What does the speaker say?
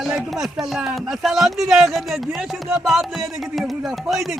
ওয়ালাইকুম আসসালাম। সালাম দিরায় কেনে? দিয়ে শুধু বাপ লইয়া দেখি দিয়ে ঘুরা। কই দেখি?